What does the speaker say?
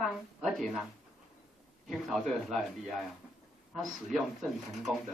而且呢，清朝这个很厉害啊，他使用郑成功的。